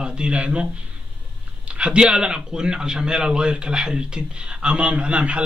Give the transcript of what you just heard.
Haddii Ilaahay idmo, haddii aadan aqoonin calashaan meelaa lawyer kala xiriirtid ama macnaha maxaa.